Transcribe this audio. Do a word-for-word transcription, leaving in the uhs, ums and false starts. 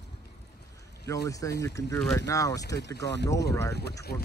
The only thing you can do right now is take the gondola ride, which we're